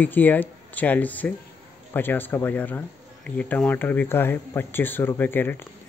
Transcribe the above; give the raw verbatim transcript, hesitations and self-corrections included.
बिकी आज चालीस से पचास का बाजार रहा। ये टमाटर बिका है पच्चीस सौ रुपये कैरेट।